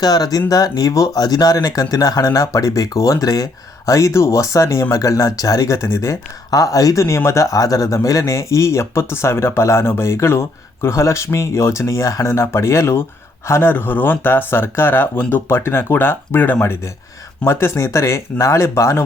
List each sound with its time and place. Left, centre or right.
0.0 s speech: left